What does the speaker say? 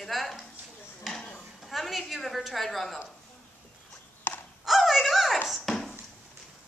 That? How many of you have ever tried raw milk? Oh my gosh!